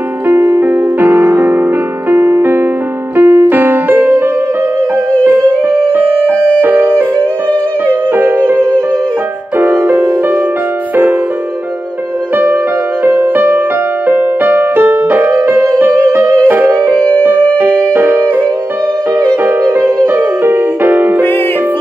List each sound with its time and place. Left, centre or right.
0.3 s music: right
5.2 s music: right
9.7 s music: right
13.0 s music: right
19.8 s music: right
20.8 s music: right